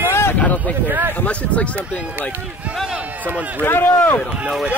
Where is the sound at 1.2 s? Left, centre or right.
Left.